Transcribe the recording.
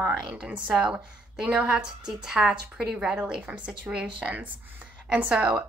And so they know how to detach pretty readily from situations. And so